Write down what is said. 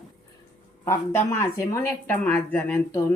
পাবদা মাছ এমন একটা মাছ জানেন তো,